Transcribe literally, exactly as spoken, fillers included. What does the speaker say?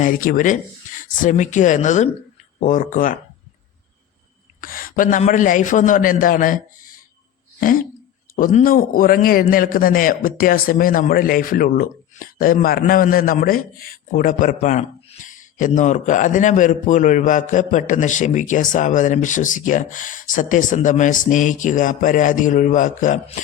ആയിരിക്കും ഇവർ ശ്രമിക്കുക എന്നതും ഓർക്കുക. അപ്പം നമ്മുടെ ലൈഫ് എന്ന് പറഞ്ഞാൽ എന്താണ്? ഏ ഒന്ന് ഉറങ്ങി എഴുന്നേൽക്കുന്ന വ്യത്യാസമേ നമ്മുടെ ലൈഫിലുള്ളൂ. അതായത് മരണമെന്ന് നമ്മുടെ കൂടപ്പിറപ്പാണ് എന്നോർക്കുക. അതിനെ വെറുപ്പുകൾ ഒഴിവാക്കുക, പെട്ടെന്ന് ക്ഷമിക്കുക, സാവധാനം വിശ്വസിക്കുക, സത്യസന്ധമായി സ്നേഹിക്കുക, പരാതികൾ ഒഴിവാക്കുക.